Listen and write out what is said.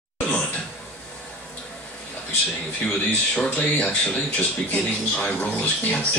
I'll be seeing a few of these shortly, actually, just beginning my role as captain.